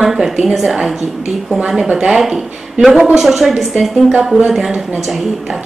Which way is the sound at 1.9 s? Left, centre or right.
Right.